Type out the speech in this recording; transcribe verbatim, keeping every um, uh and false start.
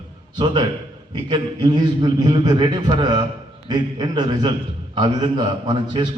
So that he can he will be ready for the end result. ఆ విధంగా మనం చేసుకు.